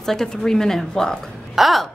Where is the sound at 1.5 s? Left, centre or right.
Centre.